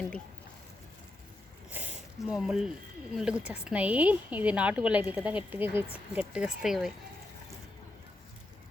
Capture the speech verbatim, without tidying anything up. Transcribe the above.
అండి. ముళ్ళు ముళ్ళు గుచ్చేస్తున్నాయి. ఇది నాటు గులాబీ కదా, గట్టిగా గట్టిగా వస్తాయి ఇవి.